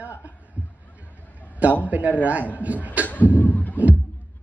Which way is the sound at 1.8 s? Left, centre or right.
Right.